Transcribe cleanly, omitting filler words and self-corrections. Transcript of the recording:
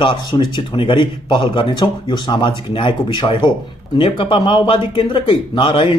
सुनिश्चित हुने गरी पहल गर्नेछौँ। यो सामाजिक न्यायको विषय हो। नेकपा माओवादी केन्द्रकै नारायण।